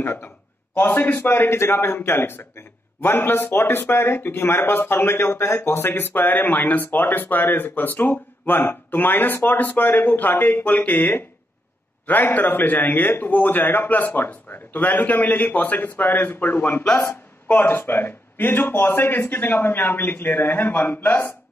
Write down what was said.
समझाता हूं। Cosec square ए की जगह पे हम क्या लिख सकते हैं, 1 plus cot square है, क्योंकि हमारे पास फॉर्मूला क्या होता है, cosec square A minus cot square A is equals to 1। तो minus cot square ए को उठा के इक्वल के राइट तरफ ले जाएंगे तो वो हो जाएगा plus cot square ए। तो वैल्यू क्या मिलेगी, cosec square is equal to 1 plus cot square A. ये जो कॉसेक इसकी जगह पर हम यहाँ पे लिख ले रहे हैं 1 प्लस।